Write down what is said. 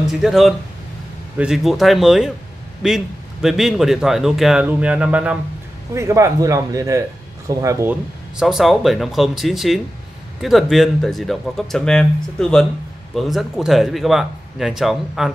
Chi tiết hơn về dịch vụ thay mới pin, về pin của điện thoại Nokia Lumia 535, quý vị các bạn vui lòng liên hệ 024 66 750 99. Kỹ thuật viên tại di động cao cấp.vn sẽ tư vấn và hướng dẫn cụ thể cho quý vị các bạn nhanh chóng, an.